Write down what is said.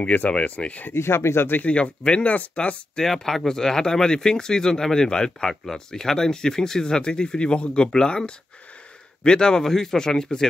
Geht es aber jetzt nicht. Ich habe mich tatsächlich auf, wenn das der Parkplatz, er hat einmal die Pfingstwiese und einmal den Waldparkplatz. Ich hatte eigentlich die Pfingstwiese tatsächlich für die Woche geplant, wird aber höchstwahrscheinlich bis jetzt.